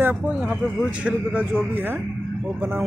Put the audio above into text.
आपको यहाँ पे बुर्ज खलीफा का जो भी है वो बना।